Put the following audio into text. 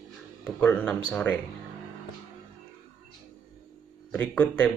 Pukul 6 sore. Berikut.